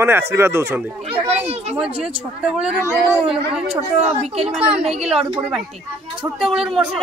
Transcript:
ମାନେ ଆଶୀର୍ବାଦ ଦଉଛନ୍ତି। ଏଇଟା କଣ, ମୋ ଝିଅ ଛୋଟବେଳରୁ ମୁଁ ଗୋଟେ ଛୋଟ ଭିକାରୀ ମାନଙ୍କୁ ନେଇକି ଲଡୁ ଫଡୁ ବାଣ୍ଟେ ଛୋଟବେଳରୁ ମୋର।